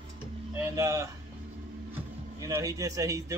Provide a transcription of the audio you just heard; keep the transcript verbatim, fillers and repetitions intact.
And, uh, you know, he just said he's doing.